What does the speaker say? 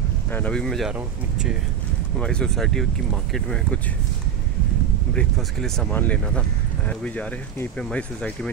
And अभी मैं जा रहा हूँ नीचे हमारी सोसाइटी की मार्केट में कुछ ब्रेकफास्ट के लिए सामान लेना था। अभी जा रहे हैं यहीं पे हमारी सोसाइटी में।